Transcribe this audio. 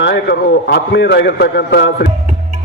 ನಾಯಕರು, ಆತ್ಮೀಯರಾಗಿರ್ತಕ್ಕಂಥ ಶ್ರೀ.